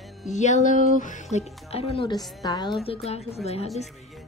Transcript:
Yellow, like I don't know the style of the glasses, but I have this.